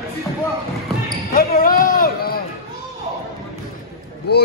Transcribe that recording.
Turn around.